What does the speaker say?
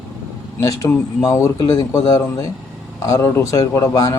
Next మా ఊరికి వెళ్ళేది ఇంకో దారి ఉంది. ఆ రోడ్డు సైడ్ కూడా బాగానే.